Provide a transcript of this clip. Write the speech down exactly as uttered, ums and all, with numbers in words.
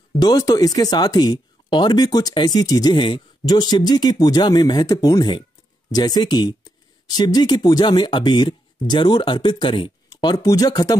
दोस्तों, इसके साथ ही और भी कुछ ऐसी चीजें हैं जो शिवजी की पूजा में महत्वपूर्ण है, जैसे कि शिवजी की पूजा में अबीर जरूर अर्पित करें और पूजा खत्म।